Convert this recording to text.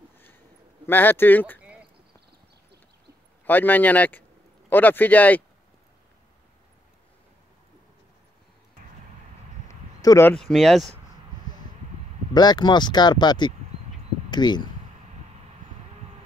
Mehetünk. Hagyj menjenek. Oda figyelj! Tudod, mi ez? Black Mask Carpathic Queen.